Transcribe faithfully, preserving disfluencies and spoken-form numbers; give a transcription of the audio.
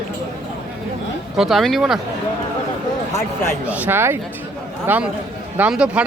কত? আমি নিব না। ষাট দাম, দাম তো ফাটা।